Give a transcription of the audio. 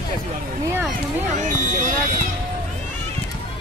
নিয়ে তুমি আমি।